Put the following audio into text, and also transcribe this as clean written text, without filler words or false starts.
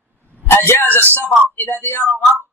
أجاز السفر إلى ديار الغرب.